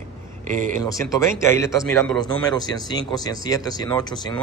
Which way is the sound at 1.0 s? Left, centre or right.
Centre.